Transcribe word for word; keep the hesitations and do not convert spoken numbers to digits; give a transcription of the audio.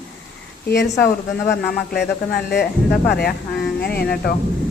ഈ ഒരു സൗഹൃദം എന്ന് പറഞ്ഞാൽ മക്കളെ, ഇതൊക്കെ നല്ല എന്താ പറയുക, അങ്ങനെയാണ് കേട്ടോ.